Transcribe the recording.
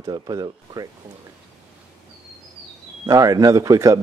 Put the correct corner. All right, another quick update.